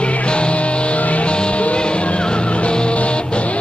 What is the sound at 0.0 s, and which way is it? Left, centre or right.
Music, left.